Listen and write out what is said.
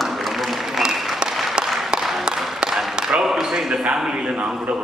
ரொம்ப முக்கியமான. Proud to say, இந்த ஃபேமிலியில் நான் கூட.